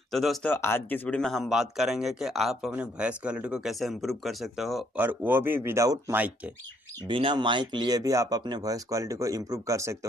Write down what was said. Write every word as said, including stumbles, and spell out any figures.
तो दोस्तों आज की इस वीडियो में हम बात करेंगे कि आप अपने वॉइस क्वालिटी को कैसे इम्प्रूव कर सकते हो, और वो भी विदाउट माइक के, बिना माइक लिए भी आप अपने वॉइस क्वालिटी को इम्प्रूव कर सकते हो।